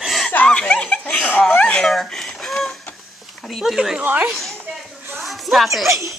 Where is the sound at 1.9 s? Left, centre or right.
Centre.